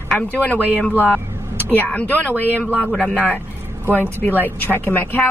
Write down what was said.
I'm doing a weigh-in vlog. Yeah, I'm doing a weigh-in vlog, but I'm not going to be like tracking my calories.